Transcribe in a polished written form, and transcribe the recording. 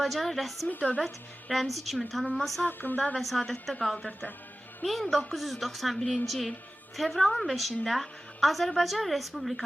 Azərbaycanın rəsmi dövlət rəmzi kimi tanınması haqqında vəsatətdə qaldırdı. 1991-ci il fevralın 5-də Azərbaycan Respublikası.